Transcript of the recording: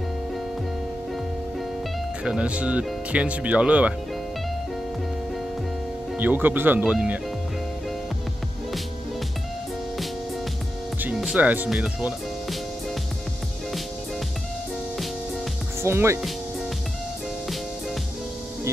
可能是天气比较热吧，游客不是很多今天。景色还是没得说的，风味。